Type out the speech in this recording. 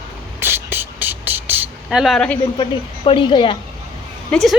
હાલો, આ રહીબેન પડી પડી ગયા નીચે.